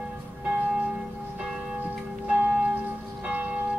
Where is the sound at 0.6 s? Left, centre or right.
Right.